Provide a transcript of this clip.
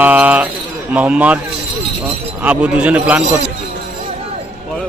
মোহাম্মদ আবু দুজনে প্ল্যান করছে।